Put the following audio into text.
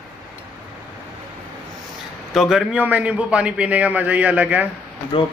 तो गर्मियों में नींबू पानी पीने का मज़ा ही अलग है। ब्रो।